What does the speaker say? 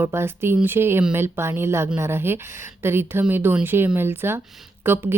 जवळपास 300 ml पाणी लागणार आहे. तर इथं मी 200 mlचा कप.